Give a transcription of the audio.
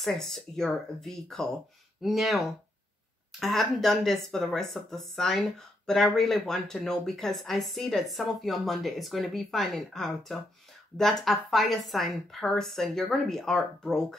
Access your vehicle. Now, I haven't done this for the rest of the sign, but I really want to know because I see that some of you on Monday is going to be finding out that a fire sign person, you're going to be heartbroken.